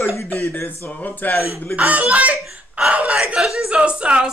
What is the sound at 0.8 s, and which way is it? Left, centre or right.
Speech, left.